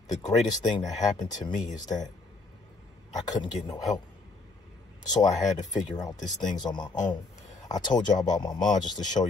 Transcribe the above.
The greatest thing that happened to me is that I couldn't get no help. So I had to figure out these things on my own. I told y'all about my mom just to show